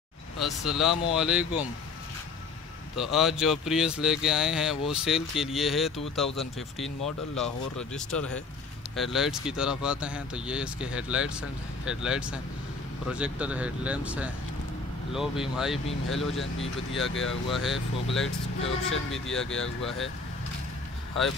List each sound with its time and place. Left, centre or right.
0.4 s speech: centre
3.0 s speech: centre
7.9 s speech: centre
17.1 s speech: left
17.5 s speech: centre
18.1 s speech: left
19.1 s speech: centre